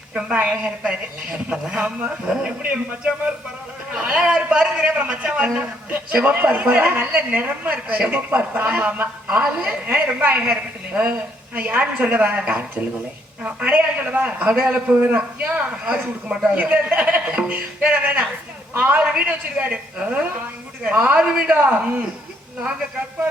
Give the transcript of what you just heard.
ரொம்ப அழகா இருப்பாரு. ஆமா. எப்படி என் மச்சான் மாதிரி இருப்பாரா? அழகா இருப்பாருங்கிற அப்புறம் மச்சான் மாதிரி. சிவப்பா இருப்பாரா? நல்ல நிறமா இருப்பாரு. சிவப்பா இருப்பாரா? ஆமா ஆமா. ஆளு? ரொம்ப அழகா இருப்பாரு. நான் யாருன்னு சொல்லவா? யார் சொல்லுங்களேன். அடையாளம் சொல்லவா? அடையாளம் இப்ப வேணாம். ஏன்? காசு கொடுக்க மாட்டாங்க. இல்ல, இல்ல. வேணாம் வேணாம். 6 வீடு வச்சிருக்காரு. எங்க வீட்டுக்காரர். 6 வீடா? நாங்க கற்பா.